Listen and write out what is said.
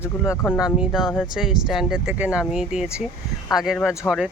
গাছগুলো এখন নামিয়ে দেওয়া হয়েছে, এই স্ট্যান্ডের থেকে নামিয়ে দিয়েছি। আগের বার ঝড়ের।